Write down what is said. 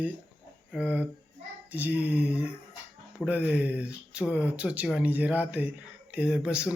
तिची पुढं चोचीवाणी जे राहते ते बसून.